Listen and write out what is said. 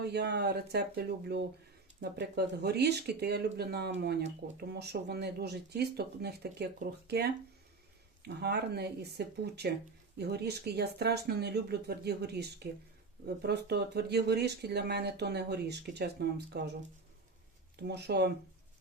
Я рецепти люблю, наприклад, горішки, то я люблю на амоняку, тому що вони дуже тісто, у них таке крухке, гарне і сипуче. І горішки, я страшно не люблю тверді горішки. Просто тверді горішки для мене то не горішки, чесно вам скажу. Тому що.